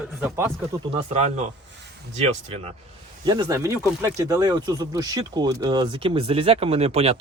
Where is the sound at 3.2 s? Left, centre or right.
Centre.